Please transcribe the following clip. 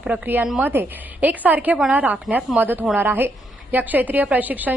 प्रक्रियांमध्ये एकसारखेपणा राखण्यात मदत होणार आहे. या क्षेत्रीय प्रशिक्षण.